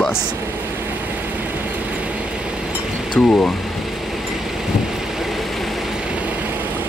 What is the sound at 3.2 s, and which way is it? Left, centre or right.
Speech, centre.